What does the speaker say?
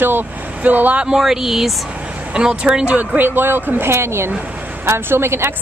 She'll feel a lot more at ease and will turn into a great loyal companion. She'll make an excellent